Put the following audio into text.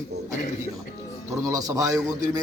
അനുഗ്രഹിക്കണം. തുടർന്നുള്ള സഭായോഗവും.